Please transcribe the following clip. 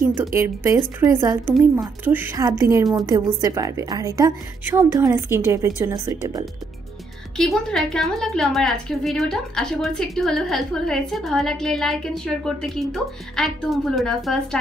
কিন্তু এর best result তুমি মাত্র 7 দিনের মধ্যে বুঝতে পারবে, আর এটা সব ধরনের স্কিন টাইপের জন্য সুইটেবল। কি বন্ধুরা, কেমন লাগলো আমার আজকের ভিডিওটা? আশা করছি একটু হলেও হেল্পফুল হয়েছে। ভালো লাগলে like and share করতে কিন্তু একদম ভুলো না। ফার্স্ট।